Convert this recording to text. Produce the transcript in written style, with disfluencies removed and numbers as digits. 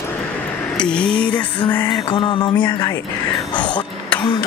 いいですね、この飲み屋街。ほとんど。